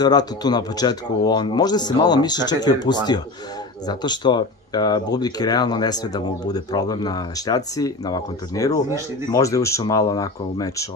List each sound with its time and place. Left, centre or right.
0.0 s speech: centre